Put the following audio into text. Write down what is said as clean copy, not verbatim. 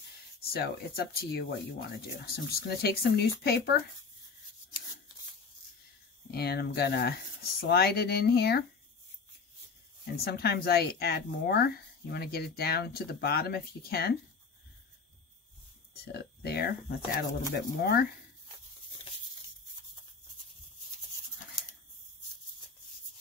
So it's up to you what you want to do. So I'm just going to take some newspaper and I'm going to slide it in here. And sometimes I add more. You want to get it down to the bottom if you can. To there. Let's add a little bit more.